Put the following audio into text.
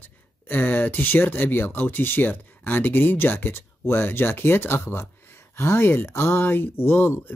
تيشيرت أبيض أو تيشيرت، and green jacket، وجاكيت أخضر. هاي ال I will.